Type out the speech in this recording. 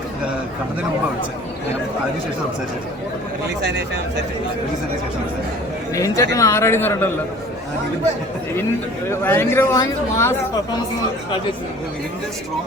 കാണുന്നതിന് മുമ്പാണ് വിളിച്ചത്. ഞാൻ അതിനുശേഷം സംസാരിച്ചിട്ടില്ല. റിലീസ് ആയതിനു ശേഷം സംസാരിച്ചിട്ടില്ല. റിലീസിന് ശേഷം സംസാരിച്ചു. നിവിൻ ചേട്ടൻ ആറടി എന്ന് പറഞ്ഞിട്ടല്ലോ. നിവിൻ ഭയങ്കര മാസ് പെർഫോമൻസ് കാഴ്ചവെച്ചത്. നിവിന്റെ സ്ട്രോങ്.